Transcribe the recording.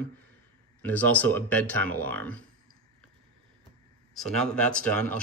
And there's also a bedtime alarm. So now that that's done, I'll